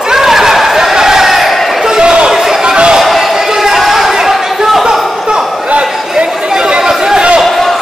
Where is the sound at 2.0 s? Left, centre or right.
Right.